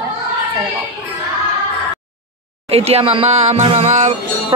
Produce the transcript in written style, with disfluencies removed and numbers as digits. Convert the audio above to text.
চাই থাকক। এতিয়া মামা, আমাৰ মামা।